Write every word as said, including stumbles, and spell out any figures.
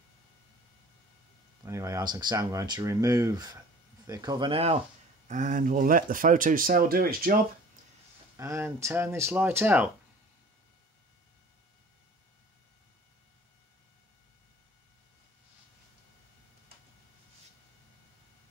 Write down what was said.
Anyway, as I say, I'm going to remove the cover now, and we'll let the photocell do its job and turn this light out.